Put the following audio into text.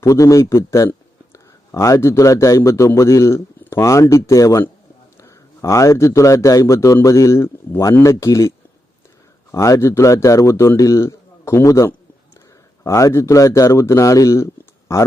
புதுமை பித்தன், 1959இல் பாண்டித்தேவன், 1959இல் வண்ணக்கிளி, 1961இல் குமுதம், 1964இல்.